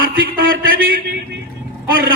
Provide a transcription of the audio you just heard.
آرتھک طور تے وی اور۔